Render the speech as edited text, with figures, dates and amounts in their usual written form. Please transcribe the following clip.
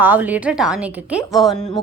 పావు లీటర్ టానిక్కి.